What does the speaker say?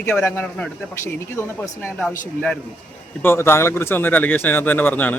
അവരങ്ങനെ ഒരെണ്ണം എടുത്തത്. പക്ഷേ എനിക്ക് തോന്നുന്ന പേഴ്സണലി അതിന്റെ ആവശ്യമില്ലായിരുന്നു. ഇപ്പോൾ താങ്കളെ കുറിച്ച് വന്നൊരു അലിഗേഷൻ അതിനകത്ത് തന്നെ പറഞ്ഞാണ്.